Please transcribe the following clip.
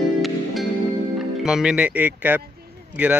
Mummy ने एक cap गिरा।